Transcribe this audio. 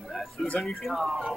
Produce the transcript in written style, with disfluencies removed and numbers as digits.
Who's on your team?